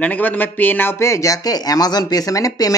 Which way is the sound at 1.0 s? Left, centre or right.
Left.